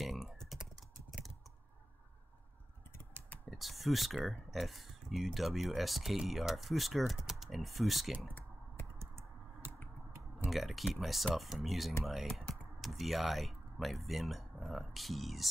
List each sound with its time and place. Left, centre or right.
0.0 s computer keyboard: centre
3.4 s speech: centre
9.0 s computer keyboard: right
10.5 s speech: centre